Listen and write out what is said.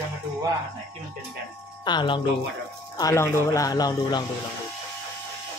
มาดูว่าอันไหนที่มันเป็นแบน ลองดู ลองดูลองดูลองดูลองดู